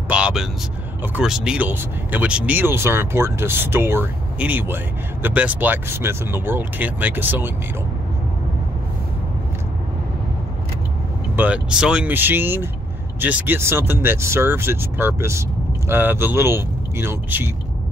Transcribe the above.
Bobbins, of course, needles, in which needles are important to store anyway. The best blacksmith in the world can't make a sewing needle. But sewing machine, just get something that serves its purpose. The little, cheap